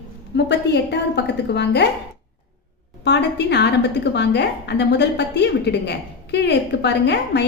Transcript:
38வது பக்கத்துக்கு வாங்க. பாடத்தின் ஆரம்பத்துக்கு வாங்க. அந்த முதல் பத்தியை விட்டுடுங்க. கீழே இருக்கு பாருங்க.